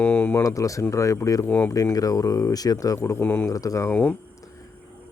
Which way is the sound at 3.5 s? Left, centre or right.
Left.